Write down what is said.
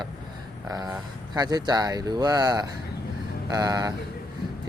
ค่าใช้จ่ายหรือว่า